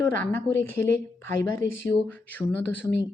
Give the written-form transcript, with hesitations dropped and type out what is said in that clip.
রান্না করে খেলে ফাইবার রেশিও 0.